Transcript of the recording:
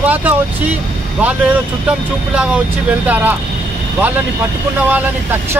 తర్వాత వచ్చి వాళ్ళు ఏదో చుట్టం చూపులాగా వచ్చి వెళ్తారా? వాళ్ళని పట్టుకున్న వాళ్ళని తక్షణ.